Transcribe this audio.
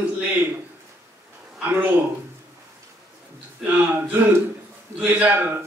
ले हाम्रो जुन 2000।